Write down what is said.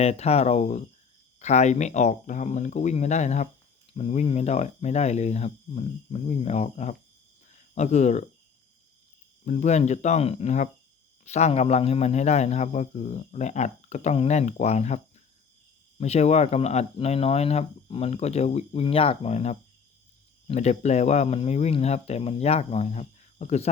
ถ้าเรา คลายไม่ออกนะครับ มันก็วิ่งไม่ได้นะครับ มันวิ่งไม่ได้เลยนะครับ มันวิ่งไม่ออกนะครับ ก็คือ เพื่อนๆจะต้องนะครับ สร้างกำลังให้มันให้ได้นะครับ ก็คือแรงอัดก็ต้องแน่นกว่านะครับ ไม่ใช่ว่ากำลังอัดน้อยๆนะครับ มันก็จะวิ่งยากหน่อยนะครับ ไม่ได้แปลว่ามันไม่วิ่งนะครับ แต่มันยากหน่อยนะครับ ก็คือสร้าง